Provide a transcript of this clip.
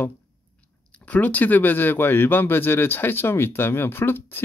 Fluted bezel과 일반 bezel의 차이점이 있다면